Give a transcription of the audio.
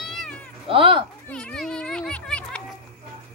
Oh!